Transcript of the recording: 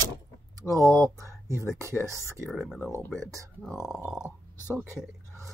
Oh, even the kiss scared him a little bit. Oh, it's okay.